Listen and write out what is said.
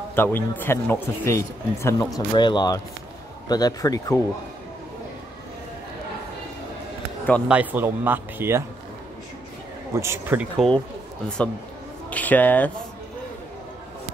That we tend not to see and tend not to realise, but they're pretty cool. Got a nice little map here, which is pretty cool, and some chairs.